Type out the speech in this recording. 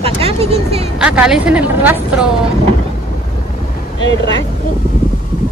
Para acá, fíjense. Acá le dicen el rastro. El rastro.